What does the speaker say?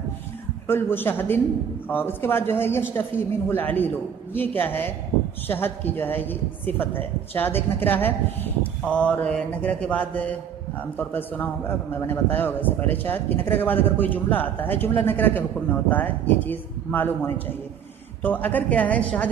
हुल्व शहदिन, और उसके बाद जो है यश्तफ़ी मिन्हुल अलीलो, ये क्या है? शहद की जो है ये सिफत है। शहद एक नकरा है और नकरा के बाद आमतौर पर सुना होगा, मैंने बताया होगा इससे पहले शायद कि नकरा के बाद अगर कोई जुमला आता है, जुमला नकरा के हुक्म में होता है, ये चीज़ मालूम होनी चाहिए। तो अगर क्या है शहद।